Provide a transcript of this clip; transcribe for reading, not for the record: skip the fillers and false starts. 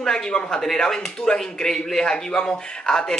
Aquí vamos a tener aventuras increíbles, aquí vamos a tener